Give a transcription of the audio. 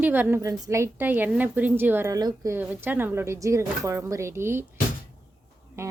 வரணும் ஃப்ரெண்ட்ஸ். லைட்டாக எண்ணெய் பிரிஞ்சு வர அளவுக்கு வச்சா நம்மளுடைய ஜீரக குழம்பு ரெடி.